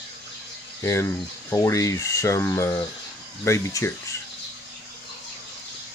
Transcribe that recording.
And 40 some baby chicks.